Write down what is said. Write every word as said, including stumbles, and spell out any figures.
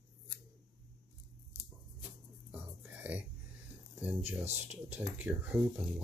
Okay, then just take your hoop and